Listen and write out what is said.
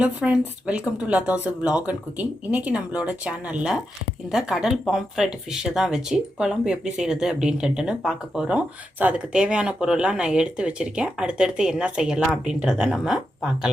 Hello friends, welcome to Latha's vlog and cooking. இன்றைக்கி நம்மளோட சேனலில் இந்த கடல் பாம்ஃப்ரெட் ஃபிஷ்ஷு தான் வச்சு குழம்பு எப்படி செய்கிறது அப்படின்ட்டுன்னு பார்க்க போகிறோம். ஸோ அதுக்கு தேவையான பொருள்லாம் நான் எடுத்து வச்சுருக்கேன். அடுத்தடுத்து என்ன செய்யலாம் அப்படின்றத நம்ம பார்க்கலாம்.